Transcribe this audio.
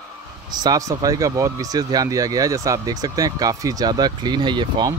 साफ़ सफाई का बहुत विशेष ध्यान दिया गया है। जैसा आप देख सकते हैं काफ़ी ज़्यादा क्लीन है ये फॉर्म।